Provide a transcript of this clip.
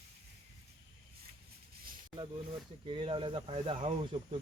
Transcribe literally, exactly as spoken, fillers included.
दोन वर्ष केळी लावल्याचा फायदा हा होऊ शकतो.